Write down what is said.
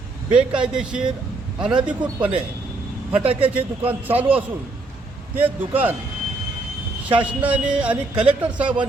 बेकायदेशीर अनधिकृतपणे फटाक्याचे दुकान चालू असून ते दुकान शासनाने आणि कलेक्टर साहेबांनी.